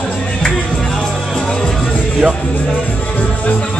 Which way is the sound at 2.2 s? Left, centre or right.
Centre.